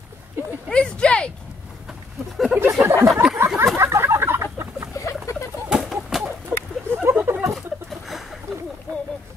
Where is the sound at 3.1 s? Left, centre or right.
Centre.